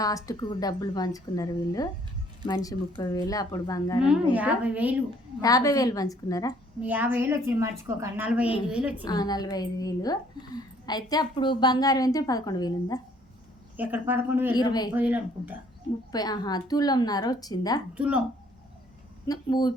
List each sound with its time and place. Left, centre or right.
0.0 s a woman's voice: centre
4.0 s a woman's voice: centre
5.4 s a woman's voice: centre
6.8 s a woman's voice: centre
9.0 s a woman's voice: centre
13.7 s a woman's voice: centre
14.5 s a woman's voice: centre
14.9 s a woman's voice: centre
16.1 s a woman's voice: centre
17.9 s a woman's voice: centre
19.3 s a woman's voice: centre